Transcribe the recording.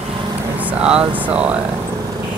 It's also.